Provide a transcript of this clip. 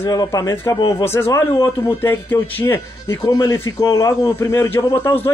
Envelopamento fica bom. Vocês olhem o outro Mutec que eu tinha e como ele ficou logo no primeiro dia. Eu vou botar os dois.